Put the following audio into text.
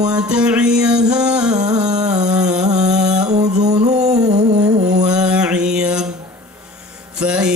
وتعيها أذن واعية.